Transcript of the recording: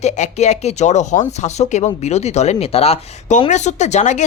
একে একে জড়ো হন শাসক এবং বিরোধী দলের নেতারা। কংগ্রেস সূত্রে জানা গিয়েছে।